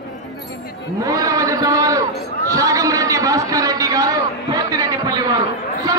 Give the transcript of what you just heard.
మూడవ జత వారు శాగంరెడ్డి భాస్కర్ రెడ్డి గారు, పోతిరెడ్డిపల్లి వారు.